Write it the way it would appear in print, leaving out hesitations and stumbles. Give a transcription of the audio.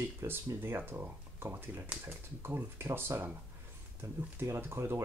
Plus smidighet och komma tillräckligt högt. Golvkrossaren. Den uppdelade korridoren.